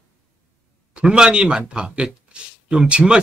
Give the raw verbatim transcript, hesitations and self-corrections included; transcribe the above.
불만이 많다. 그러니까 좀 뒷맛.